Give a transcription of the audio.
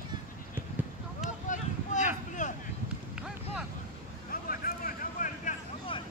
Давай, давай, давай, ребят, давай!